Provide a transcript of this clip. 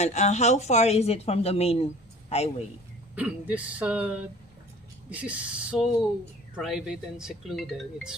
How far is it from the main highway? This is so private and secluded. It's